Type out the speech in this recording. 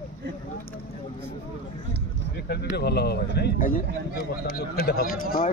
ଏ ଖେଳଟା ଟିକେ ଭଲ ହବ ଭାଇ, ନାଇଁ? ଆଜ୍ଞା। ଯୋଉ ବର୍ତ୍ତମାନ ଯୋଉ ଖେଳଟା ହବ। ହଁ।